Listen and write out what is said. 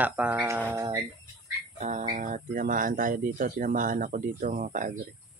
Pag tinamaan tayo dito, tinamaan ako dito mga ka-agri.